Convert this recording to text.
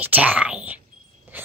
Tie.